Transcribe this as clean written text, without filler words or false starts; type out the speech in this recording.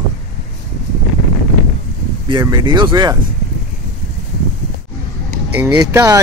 Bienvenido seas. En esta